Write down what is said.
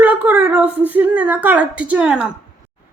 Courier ഓഫീസിൽ നിന്ന് collect ചെയ്യണം.